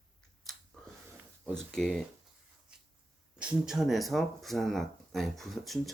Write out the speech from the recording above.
어저께 춘천에서 부산, 아니 부산, 춘천.